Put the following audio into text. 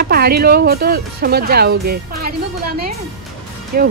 पहाड़ी लोग हो तो समझ जाओगे। पहाड़ी में बुलाने।